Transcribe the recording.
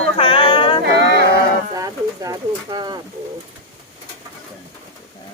ค่ะ สาธุ สาธุค่ะปู่